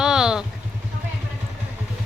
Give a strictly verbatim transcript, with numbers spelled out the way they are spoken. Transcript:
ও।